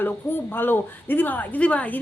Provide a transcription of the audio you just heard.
খুব ভালো, দিদিভাই দিদিভাই।